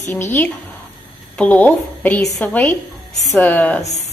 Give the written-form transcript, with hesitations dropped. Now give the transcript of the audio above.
Семьи плов рисовый с